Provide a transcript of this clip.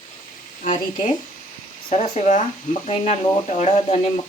આ રીતે સરસ એવા મકાઈના લોટ, અડદ અને.